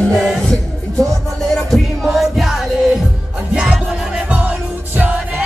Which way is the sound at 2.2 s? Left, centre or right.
Centre.